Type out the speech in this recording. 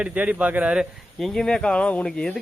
தேடி பாக்குறாரு, எங்கேயுமே காணோம். உனக்கு எதுக்கு?